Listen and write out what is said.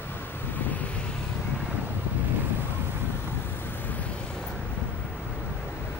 (no speech)